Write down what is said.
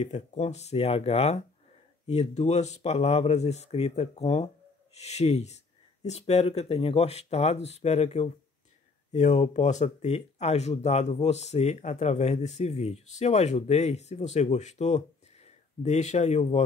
Com CH e duas palavras escritas com X. Espero que eu tenha gostado, espero que eu possa ter ajudado você através desse vídeo. Se eu ajudei, se você gostou, deixa aí o vosso